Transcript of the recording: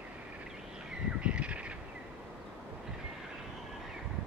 (no speech)